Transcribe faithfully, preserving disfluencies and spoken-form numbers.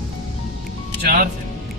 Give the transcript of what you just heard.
चार थे।